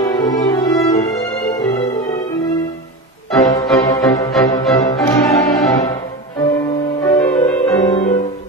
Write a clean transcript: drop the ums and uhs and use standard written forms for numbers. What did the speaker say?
(no speech)